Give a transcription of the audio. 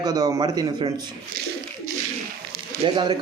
ಅದು ಮಾಡ್ತೀನಿ ಫ್ರೆಂಡ್ಸ್. ಬೇಕಂದರೆ.